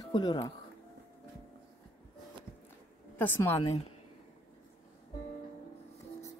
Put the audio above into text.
Кольорах. Тасмани.